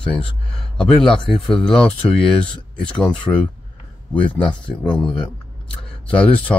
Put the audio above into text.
Things. I've been lucky for the last 2 years, it's gone through with nothing wrong with it. So this time